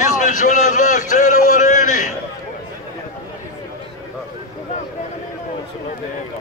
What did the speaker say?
Između ona dva aktera u areni.